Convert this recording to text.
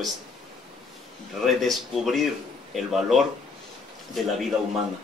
Redescubrir el valor de la vida humana.